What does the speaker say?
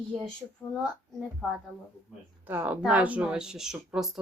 Є, щоб воно не падало. Та, обмежувачі, щоб просто.